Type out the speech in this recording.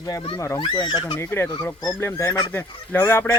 આ બધુંમાં રમતો હોય પાછો નીકળે તો થોડોક પ્રોબ્લેમ થાય માટે. એટલે હવે આપણે.